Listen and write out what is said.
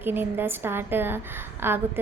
Start ಆಗುತ್ತೆ.